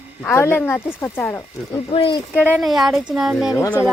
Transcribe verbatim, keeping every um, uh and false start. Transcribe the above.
ఆవులంగా తీసుకొచ్చాడు. ఇప్పుడు ఇక్కడైనా ఏడిచ్చినా నేను ఇచ్చేది.